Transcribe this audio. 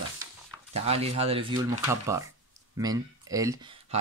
تعالي هذا ال view المكبر من ال.